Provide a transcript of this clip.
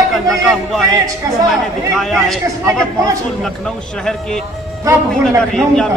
का लगा हुआ है वो मैंने दिखाया है। अवध महोत्सव लखनऊ शहर के गोमती नगर एरिया।